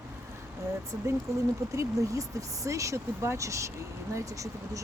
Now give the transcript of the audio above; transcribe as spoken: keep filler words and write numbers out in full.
Е, Це день, коли не потрібно їсти все, що ти бачиш, і навіть якщо тобі дуже.